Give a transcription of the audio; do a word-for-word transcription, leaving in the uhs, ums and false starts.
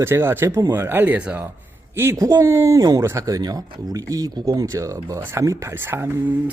제가 제품을 알리에서 이구십용으로 샀거든요. 우리 이구십 저 뭐 삼이팔, 삼.